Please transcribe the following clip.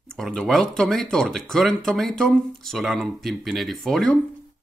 or the wild tomato, or the currant tomato, Solanum pimpinellifolium.